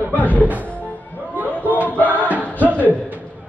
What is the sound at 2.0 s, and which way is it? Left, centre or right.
Music, right.